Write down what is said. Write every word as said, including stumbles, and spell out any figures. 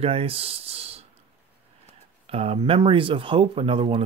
Poltergeist. Uh, Memories of Hope, another one of